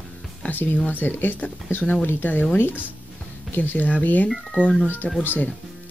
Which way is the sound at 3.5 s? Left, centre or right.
Left.